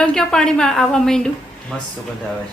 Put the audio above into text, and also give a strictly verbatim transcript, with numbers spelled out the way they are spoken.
ક્યાં પાણીમાં આવવા માંડ્યું? મસ્ત સુગંધ આવે છે.